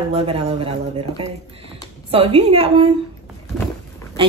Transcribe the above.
I love it, I love it, I love it, okay? So if you ain't got one and